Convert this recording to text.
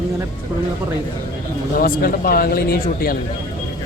ഇങ്ങനെ എപ്പോഴും ഇങ്ങനെ പറയും. നവാസ്കയുടെ ഭാഗങ്ങൾ ഇനിയും ഷൂട്ട് ചെയ്യാനുണ്ട്.